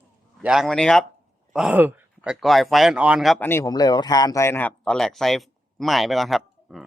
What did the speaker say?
ย่างวันนี้ครับ เออก่อยๆไฟอ่อนๆครับ อันนี้ผมเลยเอาถ่านใส่นะครับ ตอนแรกใส่ไม้ไปก่อนครับ